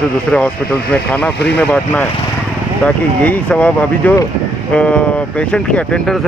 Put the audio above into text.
दूसरे हॉस्पिटल्स में खाना फ्री में बांटना है, ताकि यही सवाब अभी जो पेशेंट के अटेंडर्स।